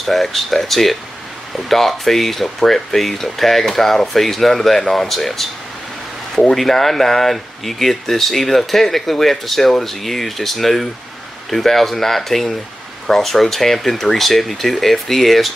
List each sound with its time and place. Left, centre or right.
0.0 s speech: centre
6.5 s speech: centre